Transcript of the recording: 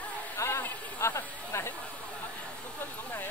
ไหน ลูกเครื่องอยู่ตรงไหน